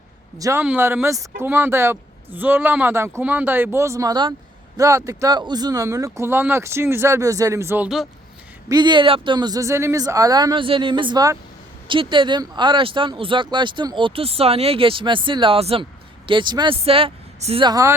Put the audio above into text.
Camlarımız kumandaya zorlamadan, kumandayı bozmadan rahatlıkla uzun ömürlü kullanmak için güzel bir özelliğimiz oldu. Bir diğer yaptığımız özelliğimiz alarm özelliğimiz var. Kilitledim, araçtan uzaklaştım. 30 saniye geçmesi lazım. Geçmezse size hala